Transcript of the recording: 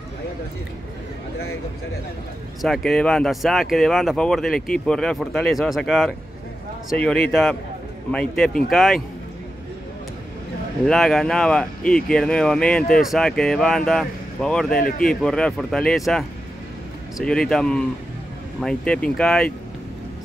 Saque de banda, saque de banda a favor del equipo Real Fortaleza. Va a sacar señorita Maite Pincay. La ganaba Iker nuevamente. Saque de banda a favor del equipo Real Fortaleza. Señorita Maite Pincay.